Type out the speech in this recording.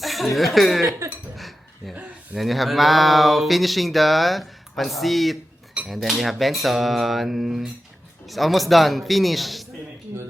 Yeah. And then you have Mao finishing the pancit. And then you have Benson. It's almost done. Finished.